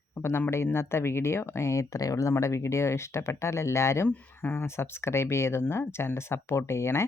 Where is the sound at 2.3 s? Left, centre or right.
Left.